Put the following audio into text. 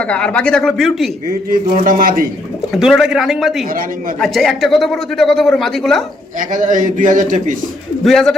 টাকা। আর বাকি থাকলো বিউটি। বিউটি দুটোটা মাদি। দুটোটা কি রানিং মাদি? হ্যাঁ, running মাদি। আচ্ছা, একটা কত পড়বে, দুইটা কত পড়বে মাদিগুলা? 1000, এই 2000 টাকা পিস। 2000।